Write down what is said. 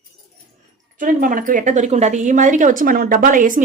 చూడండి మనకు ఎట్ట దొరికి ఉండదు. ఈ మాదిరిగా వచ్చి మనం డబ్బాలో వేసి.